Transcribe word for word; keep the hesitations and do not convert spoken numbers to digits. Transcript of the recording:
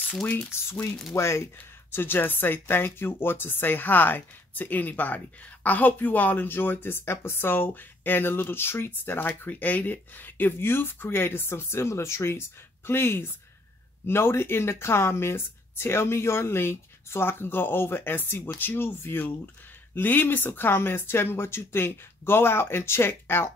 Sweet, sweet way to just say thank you or to say hi to anybody. I hope you all enjoyed this episode and the little treats that I created. If you've created some similar treats, please note it in the comments. Tell me your link so I can go over and see what you viewed. Leave me some comments. Tell me what you think. Go out and check out